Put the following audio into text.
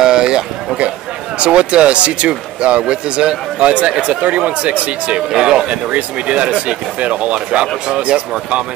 Yeah, okay. So what seat tube width is that? It's a 31.6 seat tube. There you go. And the reason we do that is so you can fit a whole lot of dropper posts. Yep. It's more common.